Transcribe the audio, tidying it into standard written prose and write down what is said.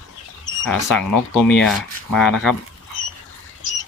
สั่งนกตัวเมียมานะครับ